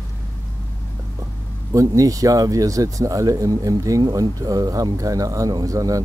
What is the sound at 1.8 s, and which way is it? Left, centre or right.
Speech, right.